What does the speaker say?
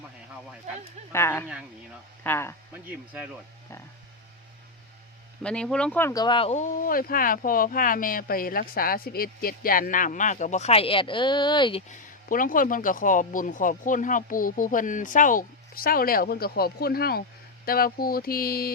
มาให้เฮาบ่ให้กัด ค่ะ มันย่างหนีเนาะ ค่ะ มันยิ้มใส่รถ ค่ะบัดนี้ผู้ลางคนก็ว่า โอ้ยพาพ่อพาแม่ไปรักษา11 7ยานน้ำมากก็บ่ไข้แอดเอ้ยผู้ลางคนเพิ่นก็ขอบบุญขอบคุณเฮาปู่ผู้เพิ่นเศร้าเศร้าแล้วเพิ่นก็ขอบคุณเฮาแต่ว่าผู้ที่